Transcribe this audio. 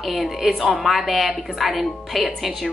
And it's on my bad because I didn't pay attention.